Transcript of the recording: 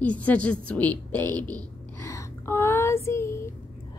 He's such a sweet baby. Ozzy.